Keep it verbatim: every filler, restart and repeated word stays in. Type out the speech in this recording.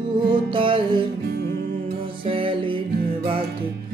තරමින් නොසැලෙනවද?